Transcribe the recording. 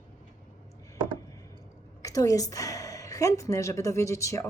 Kto jest chętny, żeby dowiedzieć się o